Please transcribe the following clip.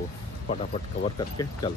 फटाफट कवर करके चलते।